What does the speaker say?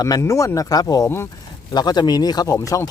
Manual นะครับผมแล้วก็จะมีนี่ครับผมช่อง